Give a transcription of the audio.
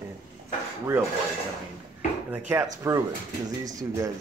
Real boys, I mean. And the cats prove it, because these two guys